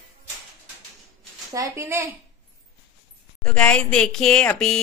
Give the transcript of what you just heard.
चाय पीने। तो गाइस देखिए अभी।